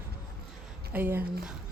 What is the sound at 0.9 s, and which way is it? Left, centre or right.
Speech, right.